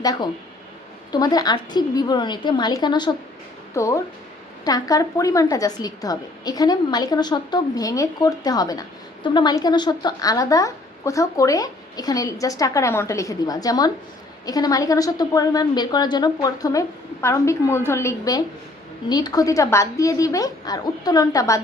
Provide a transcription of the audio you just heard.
দেখো, তোমাদের আর্থিক বিবরণীতে মালিকানা সত্ত্বর টাকার পরিমাণটা জাস্ট লিখতে হবে। এখানে মালিকানা সত্ত্ব ভেঙে করতে হবে না, তোমরা মালিকানা সত্ত্ব আলাদা কোথাও করে এখানে জাস্ট টাকার অ্যামাউন্টটা লিখে দিবা। যেমন এখানে মালিকানা সত্ত্ব পরিমাণ বের করার জন্য প্রথমে প্রারম্ভিক মূলধন লিখবে, নিট ক্ষতিটা বাদ দিয়ে দিবে আর উত্তোলনটা বাদ।